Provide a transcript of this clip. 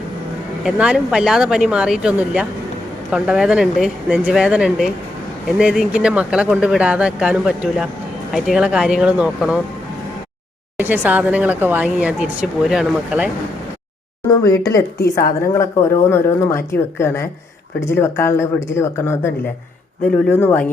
എന്നാലും വല്ലാതെ പനി മാറിയിട്ടൊന്നുമില്ല. തൊണ്ടവേദന ഉണ്ട്, നെഞ്ചുവേദന ഉണ്ട്. എന്നത് എനിക്കെൻ്റെ മക്കളെ കൊണ്ട് വിടാതെ വെക്കാനും പറ്റൂല. അയറ്റങ്ങളെ കാര്യങ്ങൾ നോക്കണോ. പക്ഷേ സാധനങ്ങളൊക്കെ വാങ്ങി ഞാൻ തിരിച്ചു പോരുകയാണ് മക്കളെ. ഒന്നും വീട്ടിലെത്തി സാധനങ്ങളൊക്കെ ഓരോന്നോരോന്ന് മാറ്റി വെക്കുകയാണ്. ഫ്രിഡ്ജിൽ വെക്കാനുള്ളത് ഫ്രിഡ്ജിൽ വെക്കണോ. അതുണ്ടല്ലേ, ഇത് ലുലുന്ന് വാങ്ങി.